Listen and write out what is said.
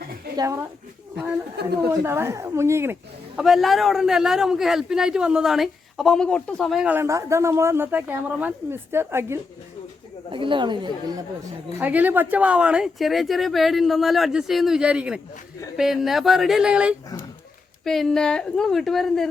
Camera കൊണ്ടാണ് മുങ്ങിക്കണേ. അപ്പോൾ എല്ലാവരും അവിടെ ഉണ്ട്, എല്ലാവരും നമുക്ക് ഹെൽപ്പിനായിട്ട് വന്നതാണ്. അപ്പോൾ നമുക്ക് ഒട്ടും സമയം കളയണ്ട. ഇതാണ് നമ്മളെ ഇന്നത്തെ ക്യാമറമാൻ മിസ്റ്റർ അഖിൽ. അഖിൽ കാണില്ലേ? അഖിൽ പച്ചപാവാണ്. ചെറിയ ചെറിയ പേടിയുണ്ടെന്നാലും അഡ്ജസ്റ്റ് ചെയ്യുമെന്ന് വിചാരിക്കണേ. പിന്നെ അപ്പോൾ റെഡി അല്ലേ നിങ്ങൾ? പിന്നെ നിങ്ങൾ വീട്ടുപേരെന്തായിരുന്നു?